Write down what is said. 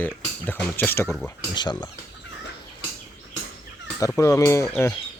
দেখানোর চেষ্টা করব ইনশাল্লাহ। তারপরেও আমি।